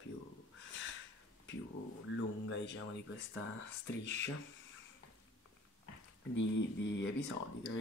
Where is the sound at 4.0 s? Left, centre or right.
Left.